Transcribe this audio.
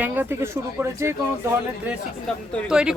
লেহেঙ্গা থেকে শুরু করে যে কোনো ধরনের ড্রেসই কিন্তু আপনি তৈরি।